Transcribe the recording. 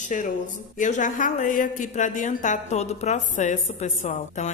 Cheiroso. E eu já ralei aqui para adiantar todo o processo, pessoal. Então